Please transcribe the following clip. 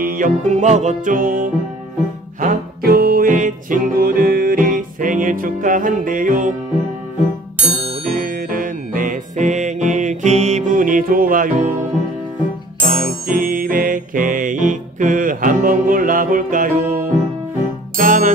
미역국 먹었죠. 학교에 친구들이 생일 축하한대요. 오늘은 내 생일 기분이 좋아요. 빵집에 케이크 한번 골라볼까요? 까만.